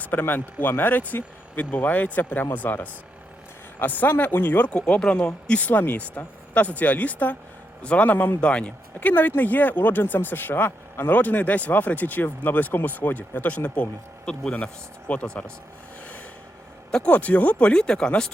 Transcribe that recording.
Експеримент у Америці відбувається прямо зараз. А саме у Нью-Йорку обрано ісламіста та соціаліста Зорана Мамдані, який навіть не є уродженцем США, а народжений десь в Африці чи на Близькому Сході. Я точно не пам'ятаю. Тут буде на фото зараз. Так от, його політика наступна.